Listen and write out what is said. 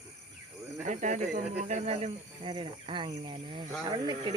കേട്ടാ കൊമ്പ് കിടന്നാലും കാര്യമില്ല. അങ്ങനെ അവിടെ നിക്കടി.